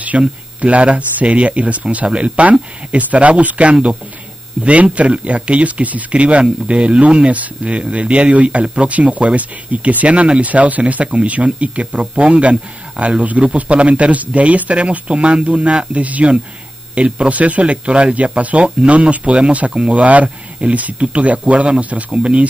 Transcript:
Clara, seria y responsable. El PAN estará buscando de entre aquellos que se inscriban del lunes del día de hoy al próximo jueves y que sean analizados en esta comisión y que propongan a los grupos parlamentarios, de ahí estaremos tomando una decisión. El proceso electoral ya pasó, no nos podemos acomodar el instituto de acuerdo a nuestras conveniencias.